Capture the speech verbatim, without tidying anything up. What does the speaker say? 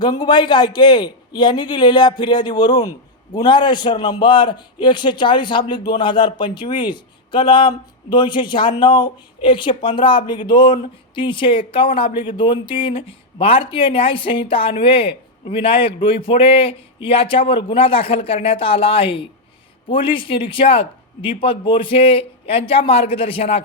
गंगूबाई गायके यांनी दिलेल्या फिर्यादीवरून गुन्हा रजिस्टर नंबर एकशे चाळीस अब्लिक दोन हजार पंचवीस, कलम दोनशे शहाण्णव, एकशे पंधरा अब्लिक दोन, तीनशे एक्कावन्न अब्लिक दोन तीन भारतीय न्यायसंहिता अन्वये विनायक डोईफोडे याच्यावर गुन्हा दाखल करण्यात आला आहे. पोलीस निरीक्षक दीपक बोरसे यांच्या मार्गदर्शना.